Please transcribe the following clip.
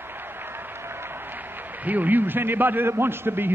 He'll use anybody that wants to be